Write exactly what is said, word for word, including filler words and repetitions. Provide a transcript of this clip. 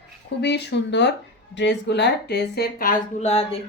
খুবই সুন্দর ড্রেসগুলা, ড্রেসের কাজগুলা।